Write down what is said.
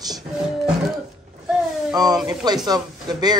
In place of the berry.